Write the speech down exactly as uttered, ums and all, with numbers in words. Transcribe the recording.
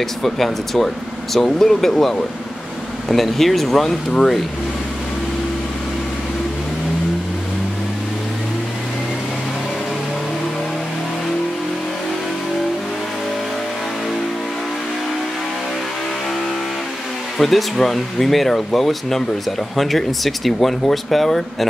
Foot-pounds of torque, so a little bit lower. And then here's run three. For this run, we made our lowest numbers at a hundred sixty-one horsepower and